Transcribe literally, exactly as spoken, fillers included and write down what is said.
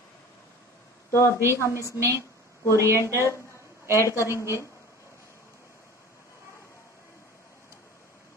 तो अभी हम इसमें कोरिएंडर ऐड करेंगे।